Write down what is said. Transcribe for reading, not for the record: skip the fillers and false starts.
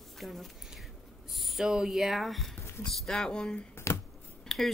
Don't know. So yeah, it's that one. Here's